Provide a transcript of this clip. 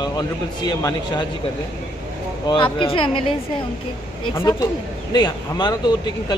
Honourable CM Manik Saha ji कर रहे हैं। और आपके जो MLAs हैं उनके एक साथ हम लोग तो नहीं, हमारा तो टेकिंग कल।